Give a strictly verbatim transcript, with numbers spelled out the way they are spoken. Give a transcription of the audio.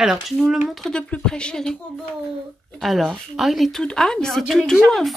Alors, tu nous le montres de plus près, chérie. Trop beau. Alors, oh, il est tout... Ah, mais c'est tout doux, en